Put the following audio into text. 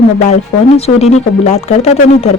Mobile ફોનની ચોરીની કબૂલાત કરતા તેની.